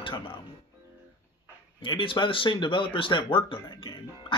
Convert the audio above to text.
Talking about. Maybe it's by the same developers that worked on that game.